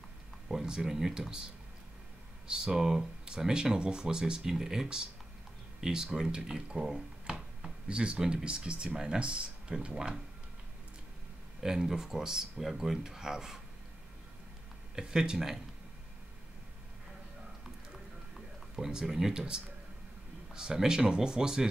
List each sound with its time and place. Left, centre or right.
0.5 s speech: centre
11.6 s speech: centre
15.0 s speech: centre
18.8 s speech: centre